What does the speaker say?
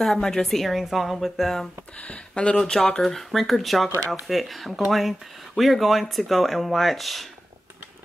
I have my dressy earrings on with my little jogger, wrinkled jogger outfit. We are going to go and watch.